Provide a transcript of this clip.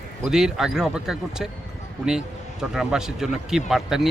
অধীর আগ্রহে অপেক্ষা করছে উনি চট্টগ্রামবাসীর জন্য কি বার্তা নিয়ে।